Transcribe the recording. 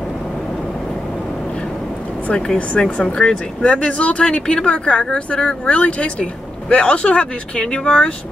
It's like he thinks I'm crazy. They have these little tiny peanut butter crackers that are really tasty. They also have these candy bars.